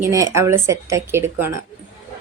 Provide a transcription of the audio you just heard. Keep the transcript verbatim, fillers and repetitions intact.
ഇങ്ങനെ അവൾ സെറ്റാക്കി എടുക്കുവാണ്.